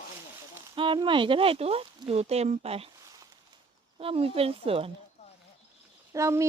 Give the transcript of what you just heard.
เอาอันใหม่ก็ได้ตัวอยู่เต็มไป เรามีเป็นสวน เรามี